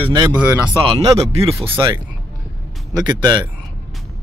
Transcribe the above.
This neighborhood, and I saw another beautiful sight. Look at that.